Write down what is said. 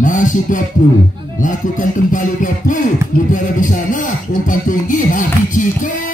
Masih 20, lakukan kembali 20, libero di sana, umpan tinggi, Hadi Ciko.